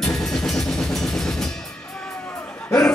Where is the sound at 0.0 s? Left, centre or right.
Centre.